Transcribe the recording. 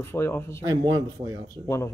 The FOIA officer? I'm one of the FOIA officers. One of.